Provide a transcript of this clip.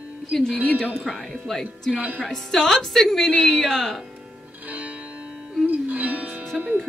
Hyunjini, don't cry. Like, do not cry. Stop, Seungmin! Something.